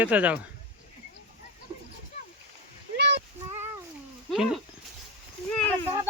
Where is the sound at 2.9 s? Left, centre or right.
Right.